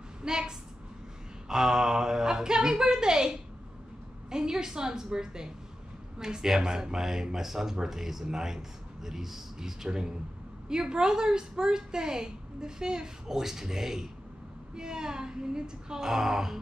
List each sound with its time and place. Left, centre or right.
0.2 s a woman's voice: centre